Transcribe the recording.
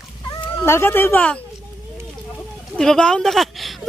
Larga tayo ba? Di ba baon na ka?